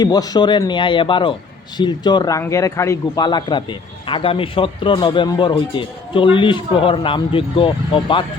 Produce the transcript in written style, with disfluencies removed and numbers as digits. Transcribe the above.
বৎসরের ন্যায় এবারও শিলচর রাঙ্গেরখাড়ি গোপাল আখড়াতে আগামী 17 নভেম্বর হইতে 40 প্রহর নামযজ্ঞ ও।